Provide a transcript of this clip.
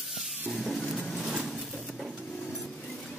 (no speech)